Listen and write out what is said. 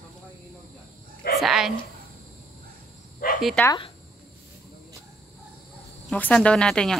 Saan? Dito? Buksan daw natin yung